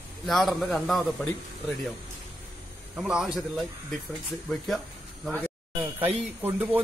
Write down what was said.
ലാഡറിന്റെ രണ്ടാമത്തെ പടി റെഡിയാവും. നമ്മൾ ആവശ്യത്തിനുള്ള ഡിഫറൻസ് വെക്കുക. നമുക്ക് കൈ കൊണ്ടുപോകുന്ന.